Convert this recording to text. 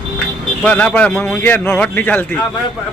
પણ ના પડે મંગિયા, નોટ નહીં ચાલતી.